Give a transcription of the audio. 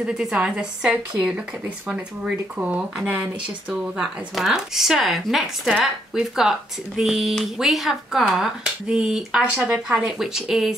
The designs are so cute. Look at this one, it's really cool. And then it's just all that as well. So next up we have got the eyeshadow palette, which is